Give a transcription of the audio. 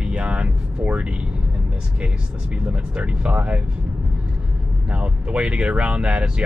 Beyond 40 in this case. The speed limit's 35. Now, the way to get around that is you